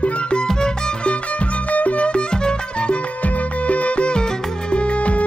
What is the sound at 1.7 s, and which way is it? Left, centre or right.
Music, left.